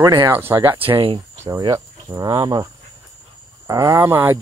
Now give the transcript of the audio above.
Anyhow, so I got chain. So yep, so I'm a